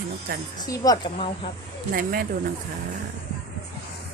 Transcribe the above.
น้องกัน คีย์บอร์ดกับเมาส์ครับ ไหนแม่ดูหนะคะ